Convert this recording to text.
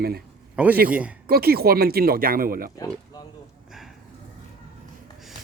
ไหมเนี่ย เอาก็สิ ก็ขี้โคลนมันกินดอกยางไปหมดแล้ว ลองดู